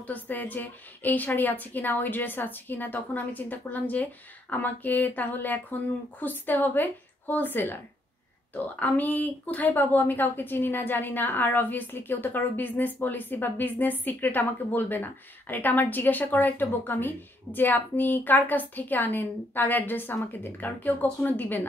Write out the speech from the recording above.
করতেছে যে এই শাড়ি আছে কিনা, ওই ড্রেস আছে কিনা। তখন আমি চিন্তা করলাম যে আমাকে তাহলে এখন খুঁজতে হবে হোলসেলার। তো আমি কোথায় পাবো, আমি কাউকে চিনি না, জানি না, আর অবভিয়াসলি কেউ তো কারো বিজনেস পলিসি বা বিজনেস সিক্রেট আমাকে বলবে না। আর এটা আমার জিজ্ঞাসা করা একটা বোকামি যে আপনি কার কাছ থেকে আনেন, তার অ্যাড্রেস আমাকে দেন, কারণ কেউ কখনো দিবে না।